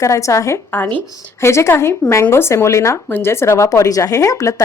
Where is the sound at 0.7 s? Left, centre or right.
Left.